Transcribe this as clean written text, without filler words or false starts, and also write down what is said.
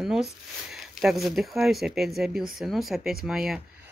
Нос. Так, задыхаюсь, опять забился нос, опять моя.